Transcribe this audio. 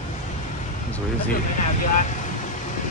Zuih zih.